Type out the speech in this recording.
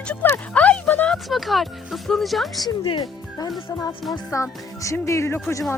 Çocuklar, ay bana atma kar. Islanacağım şimdi. Ben de sana atmazsam. Şimdi Eylül'e kocaman.